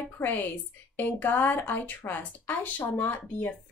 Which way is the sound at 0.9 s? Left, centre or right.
Left.